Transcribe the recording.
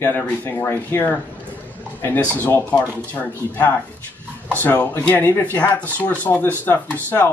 Got everything right here, and this is all part of the turnkey package. So again, even if you had to source all this stuff yourself,